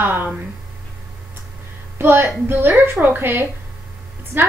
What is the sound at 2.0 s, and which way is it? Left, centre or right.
A woman's voice, right.